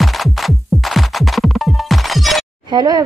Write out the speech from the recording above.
Hello.